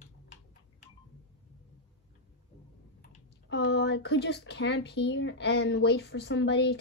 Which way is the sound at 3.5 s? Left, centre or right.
Left.